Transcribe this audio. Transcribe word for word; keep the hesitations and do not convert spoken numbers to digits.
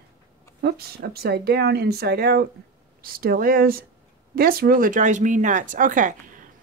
Oops, upside down, inside out. Still is. This ruler drives me nuts. Okay.